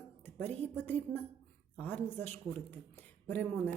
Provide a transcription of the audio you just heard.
Тепер її потрібно гарно зашкурити. Беремо наш